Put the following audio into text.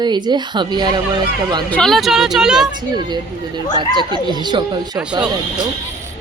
এই যে আমি আর আমার একটা বান্ধবী চলো, চলো, চলো। যাচ্ছি, এই যে দুজনের বাচ্চাকে নিয়ে সকাল সকাল একদম।